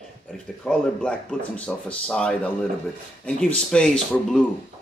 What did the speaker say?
But if the color black puts himself aside a little bit and gives space for blue,